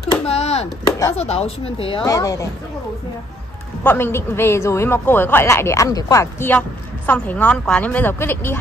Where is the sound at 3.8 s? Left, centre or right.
Centre.